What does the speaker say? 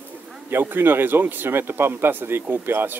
Il n'y a aucune raison qu'ils ne se mettent pas en place des coopérations.